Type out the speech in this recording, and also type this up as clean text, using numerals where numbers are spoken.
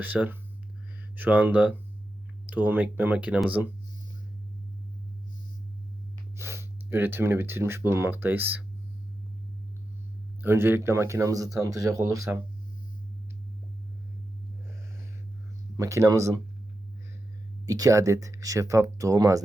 Arkadaşlar, şu anda tohum ekme makinamızın üretimini bitirmiş bulunmaktayız. Öncelikle makinamızı tanıtacak olursam, makinamızın 2 adet şeffaf tohum.